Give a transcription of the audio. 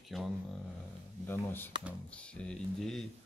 Он доносит нам все идеи.